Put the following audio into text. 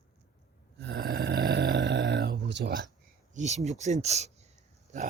아, 어부 좋아. 26cm. 자,